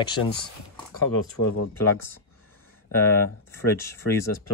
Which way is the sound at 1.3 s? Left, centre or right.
Left.